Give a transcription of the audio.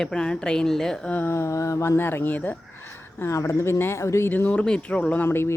എപ്പോഴാണ് ട്രെയിനിൽ വന്നിറങ്ങിയത്. അവിടെ നിന്ന് പിന്നെ ഒരു 200 മീറ്റർ ഉള്ളൂ നമ്മുടെ ഈ.